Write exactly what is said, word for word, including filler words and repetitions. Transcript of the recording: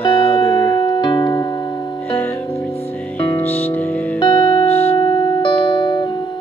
Louder, everything stares.